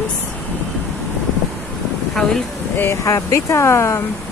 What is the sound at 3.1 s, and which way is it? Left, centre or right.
Speech, left.